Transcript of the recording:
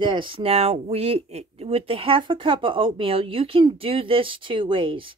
This now, with the half a cup of oatmeal, you can do this two ways.